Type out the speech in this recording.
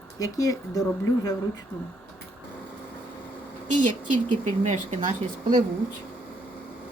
які дороблю вже вручну. І як тільки пельмешки наші спливуть,